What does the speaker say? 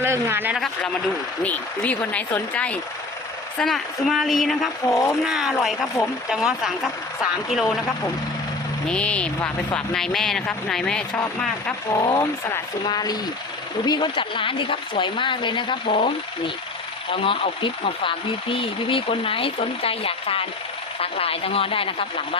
เลิกงานแล้วนะครับ เรามาดูนี่พี่ๆคนไหนสนใจ สละสุมาลีนะครับ ผมน่าอร่อยครับผมจะงอสั่งสัก3 กิโลนะครับ ผม นี่ฝากไปฝากนายแม่นะครับนายแม่ชอบมากครับ ผมสละสุมาลีดูพี่เขาจัดร้านดีครับสวยมากเลยนะครับ ผมนี่จะงอเอาคลิปมาฝากพี่พี่พี่พี่ๆคนไหนสนใจอยากทานทักไลน์จะงอได้นะครับ หลังบ้าน